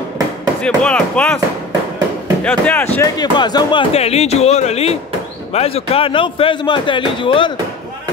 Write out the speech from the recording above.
Desembola fácil. Eu até achei que ia fazer um martelinho de ouro ali, mas o cara não fez o martelinho de ouro.